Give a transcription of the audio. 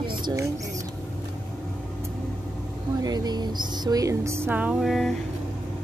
What are these? Sweet and sour.